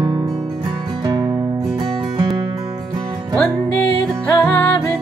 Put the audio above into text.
One day the pirates